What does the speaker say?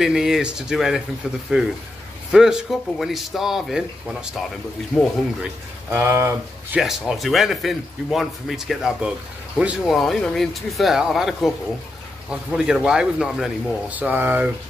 He is to do anything for the food. First couple, when he's starving, well, not starving, but he's more hungry. Yes, I'll do anything you want for me to get that bug. Well, you know what I mean, to be fair, I've had a couple. I can probably get away with not having any more. So.